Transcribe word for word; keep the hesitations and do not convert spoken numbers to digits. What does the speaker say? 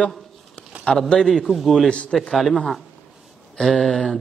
Ardaydii ku guuleysatay kaalimaha.